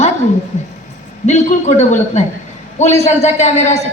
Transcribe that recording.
बोलत नाही, बिलकुल खोटं बोलत नाही. पोलिसांचा कॅमेरा.